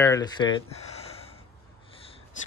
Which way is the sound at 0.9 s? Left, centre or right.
Centre.